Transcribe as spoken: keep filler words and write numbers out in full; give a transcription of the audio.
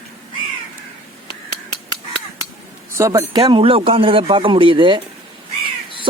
So இப்போ game உள்ளே உட்காந்துறத பார்க்க முடியுது.